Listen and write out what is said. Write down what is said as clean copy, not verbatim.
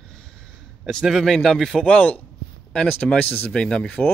It's never been done before. Well, anastomosis has been done before.